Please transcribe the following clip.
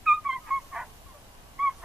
(no speech)